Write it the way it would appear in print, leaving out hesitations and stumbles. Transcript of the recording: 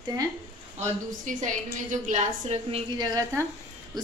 हैं। और दूसरी साइड में जो ग्लास रखने की जगह था।